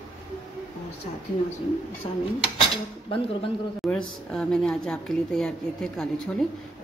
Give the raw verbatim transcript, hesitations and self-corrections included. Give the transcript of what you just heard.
और साथ ही नाज़रीन बंद करो बंद करो। बस मैंने आज आपके लिए तैयार किए थे काले छोले।